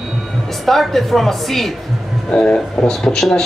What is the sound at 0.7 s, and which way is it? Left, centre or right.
Speech, centre.